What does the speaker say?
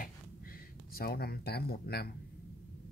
65815.